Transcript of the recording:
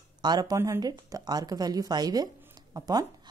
R upon 100, तो are का value 5 है अपॉन।